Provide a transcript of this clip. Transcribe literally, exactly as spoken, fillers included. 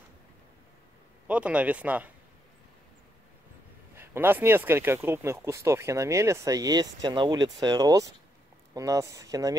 Вот она, весна. У нас несколько крупных кустов хеномелеса есть на улице Роз. У нас хеномелес.